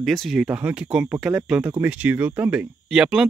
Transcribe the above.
Desse jeito, arranca e come, porque ela é planta comestível também. E a planta